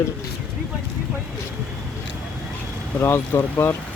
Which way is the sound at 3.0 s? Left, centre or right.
Left.